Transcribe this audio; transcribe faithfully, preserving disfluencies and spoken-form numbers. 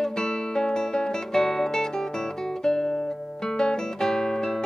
(no speech)